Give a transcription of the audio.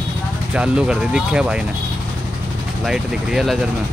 चालू कर दी दिखे भाई ने, लाइट दिख रही है लेजर में।